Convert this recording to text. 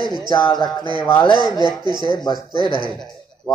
विचार रखने वाले व्यक्ति से बचते रहे।